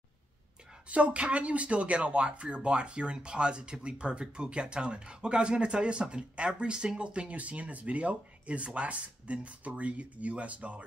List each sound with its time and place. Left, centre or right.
0.8 s speech: right